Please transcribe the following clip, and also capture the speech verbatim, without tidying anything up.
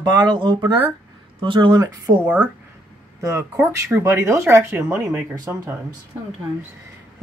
Bottle opener. Those are limit four. The corkscrew buddy, those are actually a moneymaker sometimes. Sometimes.